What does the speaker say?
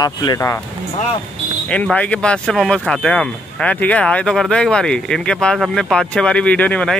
Half plate, हाँ। इन भाई के पास से मोमोज खाते हैं हम, हैं ठीक है। हाय तो कर दो एक बारी। इनके पास हमने 5-6 बारी वीडियो नहीं बनाई।